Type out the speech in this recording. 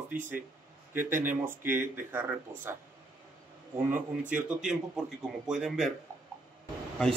Dice que tenemos que dejar reposar un cierto tiempo porque, como pueden ver, ahí.